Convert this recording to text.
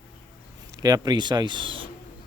Kaya free size.